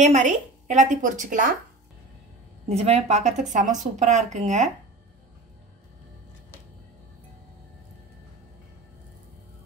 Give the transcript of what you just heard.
இதே மாதிரி எல்லாத்தையும் பொரிச்சுக்கலாம். நிஜமாவே பார்க்கறதுக்கு செம சூப்பராக இருக்குங்க.